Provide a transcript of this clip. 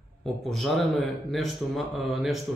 Opožareno je nešto.